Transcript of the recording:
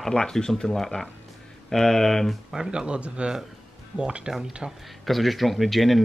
I'd like to do something like that. Why have you got loads of water down your top? Because I've just drunk my gin and